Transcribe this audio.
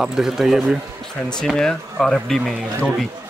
आप देख सकते हैं ये भी फैंसी में है, RFD में है, दो भी।